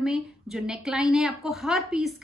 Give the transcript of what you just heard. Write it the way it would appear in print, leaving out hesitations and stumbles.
में जो नेकलाइन है आपको हर पीस।